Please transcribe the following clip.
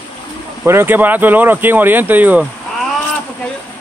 Pero es que es barato el oro aquí en Oriente, digo. Ah, porque.